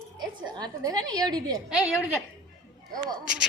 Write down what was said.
ए, हा तो देखा नी, एवढी दे। ए, एवढी दे।